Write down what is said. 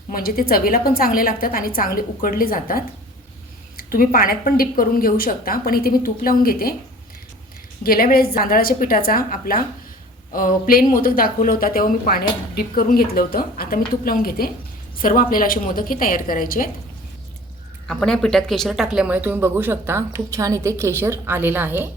म्हणजे ते चवीला पण चांगले लागतात आणि चांगले उकडले जातात. तुम्ही पाण्यात पण डीप करून घेऊ शकता, पण इथे मी तूप लावून घेते. गेल्या वेळेस तांदळाच्या पिठाचा आपला प्लेन मोदक दाखवला होता, तेव्हा मी पाण्यात डीप करून घेतलं होतं. आता मी तूप लावून घेते. सर्व आपल्याला असे मोदक हे तयार करायचे आहेत. आपण या पिठात केशर टाकल्यामुळे तुम्ही बघू शकता खूप छान इथे केशर आलेला आहे.